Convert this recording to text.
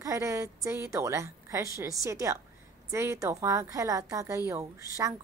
开的这一朵呢，开始谢掉。这一朵花开了大概有3个。